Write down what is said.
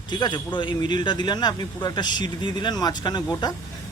ঠিক আছে, পুরো এই মিডিলটা দিলেন না আপনি, পুরো একটা শিট দিয়ে দিলেন মাঝখানে গোটা।